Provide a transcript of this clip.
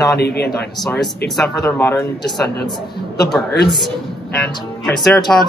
Non-avian dinosaurs, except for their modern descendants, the birds. And Triceratops.